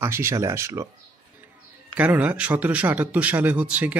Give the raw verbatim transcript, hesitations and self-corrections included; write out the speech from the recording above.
আশি সালে আসলো। কেননা সতেরোশো আটাত্তর সালে হচ্ছে গিয়ে।